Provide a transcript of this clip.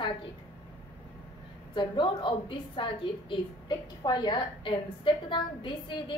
Circuit. The role of this circuit is rectifier and step-down DC-DC.